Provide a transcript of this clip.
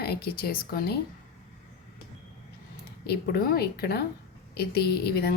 ఎక్కించేసుకొని ఇప్పుడు ఇక్కడ ఇది ఈ విధంగా.